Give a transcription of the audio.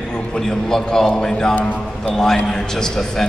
Group, when you look all the way down the line, you're just a